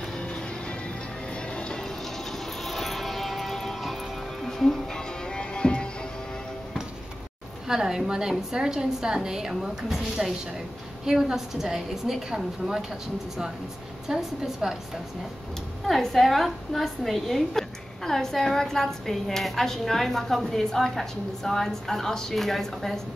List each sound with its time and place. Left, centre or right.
0.2 s music: left
2.3 s music: centre
4.9 s music: centre
7.6 s a woman's voice: centre
14.0 s a woman's voice: centre
15.9 s a woman's voice: centre